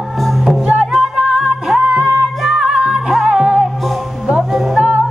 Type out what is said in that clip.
Joy Radhe Radhe Govinda.